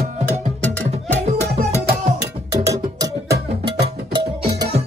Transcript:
Olúwa gbé mi ga o.